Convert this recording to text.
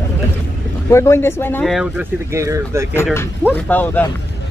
We're going this way now? Yeah, we're going to see the gator. The gator. What? We follow them.